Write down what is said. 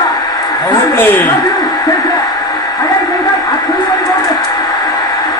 Hoppley. 早い展開、あっという間にゴールです。